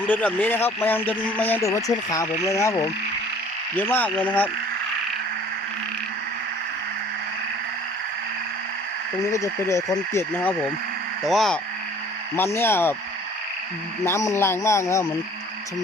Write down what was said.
เดินแบบนี้นะครับมันยังเดินมาชนขาผมเลยนะครับผม เยอะมากเลยนะครับ ตรงนี้ก็จะเป็นคอนกรีตนะครับผม แต่ว่า มันเนี่ยแบบ น้ำมันแรงมากนะครับมัน